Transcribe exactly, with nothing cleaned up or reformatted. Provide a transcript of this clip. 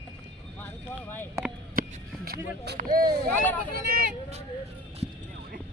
મારું કોણ ભાઈ?